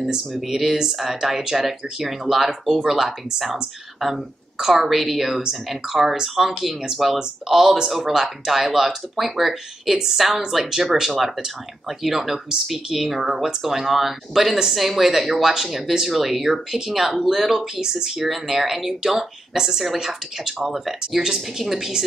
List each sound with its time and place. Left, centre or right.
0.5 s speech: centre
4.6 s a woman's voice: centre
4.8 s speech: centre